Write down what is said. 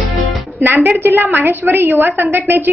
नांदेड जिल्हा माहेश्वरी युवा संघटनेची.